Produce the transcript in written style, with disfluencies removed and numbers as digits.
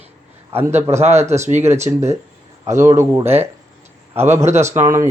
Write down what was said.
அந்த பிரசாதத்தை ஸ்வீகரிச்சுண்டு அதோடு கூட அவபிருத ஸ்நானம்.